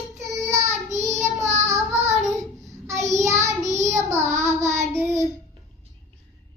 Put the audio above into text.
செல்லாடிய மாவாடு ஐயாடிய மாவாடு.